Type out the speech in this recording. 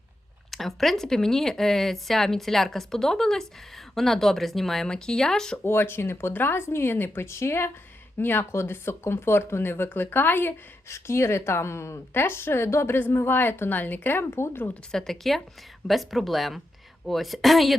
В принципі, мені ця міцелярка сподобалась. Вона добре знімає макіяж, очі не подразнює, не пече, ніякого дискомфорту не викликає, шкіри там теж добре змиває, тональний крем, пудру, все таке без проблем. Ось.